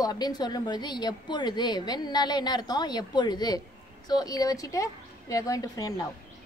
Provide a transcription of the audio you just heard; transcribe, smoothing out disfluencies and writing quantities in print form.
அப்படின்னு சொல்லும்பொழுது எப்பொழுது, வென்னால என்ன அர்த்தம்? எப்பொழுது. ஸோ இதை வச்சுட்டு we are going to frame now.